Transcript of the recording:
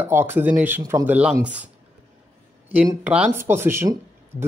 Oxygenation from the lungs. In transposition, the